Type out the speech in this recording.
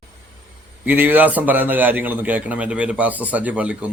ഈ ദേവിദാസൻ പറയുന്ന കാര്യങ്ങളൊന്ന് കേൾക്കണം. എന്റെ പേര് പാസ്റ്റർ സജി പള്ളിക്കുന്ന്.